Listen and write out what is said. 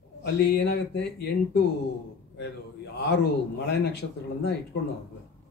ಅಲ್ಲಿ ಏನಾಗುತ್ತೆ, 6 ಮಳೆ ನಕ್ಷತ್ರಗಳನ್ನು ಇಟ್ಕೊಂಡು ಹೋಗ್ತದೆ.